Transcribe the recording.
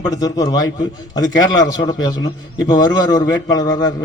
மேம்படுத்துவதற்கு ஒரு வாய்ப்பு. அது கேரளா அரசோட பேசணும். இப்போ வருவார் ஒரு வேட்பாளர் வர்றார்.